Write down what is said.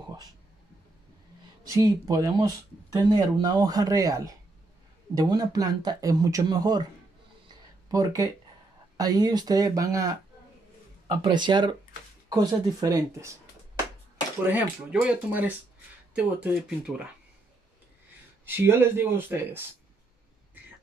Si podemos tener una hoja real de una planta es mucho mejor, porque ahí ustedes van a apreciar cosas diferentes. Por ejemplo, yo voy a tomar este bote de pintura. Si yo les digo a ustedes,